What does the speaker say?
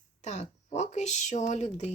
Так, поки що людина.